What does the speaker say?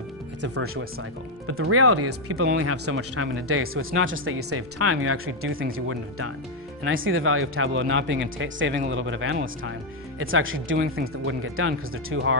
It's a virtuous cycle. But the reality is people only have so much time in a day, so it's not just that you save time, you actually do things you wouldn't have done. And I see the value of Tableau not being in saving a little bit of analyst time, it's actually doing things that wouldn't get done because they're too hard.